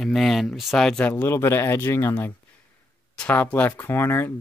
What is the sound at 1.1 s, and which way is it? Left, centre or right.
Speech, left.